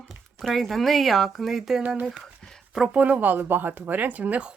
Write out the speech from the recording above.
Україна ніяк не йде на них. Пропонували багато варіантів, не.